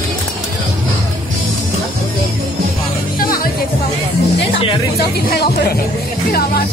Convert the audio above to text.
真係可以自己執翻，自己搭扶手電梯落去。呢個。